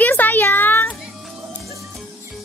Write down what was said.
Sayang.